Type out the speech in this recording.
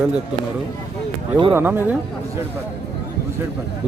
వేలు చెప్తున్నారు. ఎవరు అన్న మీది?